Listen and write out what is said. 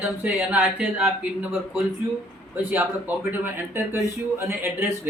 છે, એના હાથે જ આ પિન નંબર ખોલશું. પછી આપણે કોમ્પ્યુટરમાં એન્ટર કરીશું અને એડ્રેસ.